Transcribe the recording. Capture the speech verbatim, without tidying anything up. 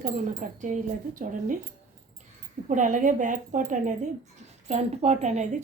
ఇంకా మనం కట్ చేయలేదు చూడండి. ఇప్పుడు అలాగే బ్యాక్ పార్ట్ అనేది, ఫ్రంట్ పార్ట్ అనేది.